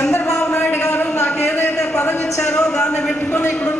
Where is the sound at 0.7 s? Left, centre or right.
Left.